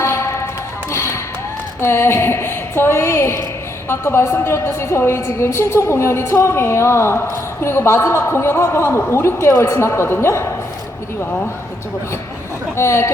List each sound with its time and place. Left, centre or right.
0.0 s a sound: left
0.9 s music: left
1.8 s a woman's voice: left
12.7 s a woman's voice: left